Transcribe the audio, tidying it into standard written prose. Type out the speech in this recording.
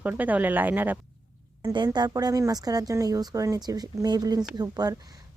করবে, তাহলে লাইনার। দেন তারপরে আমি মাস্কারার জন্য ইউজ করে নিচ্ছি মেবেলিন সুপার।